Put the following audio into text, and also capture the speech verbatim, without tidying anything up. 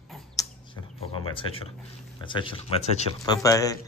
行了，爸爸买菜去了，买菜去了，买菜去了，拜拜。